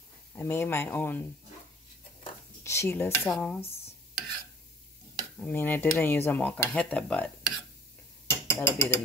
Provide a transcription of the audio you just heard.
I made my own chile sauce. I mean, I didn't use a molcajete, but that'll be the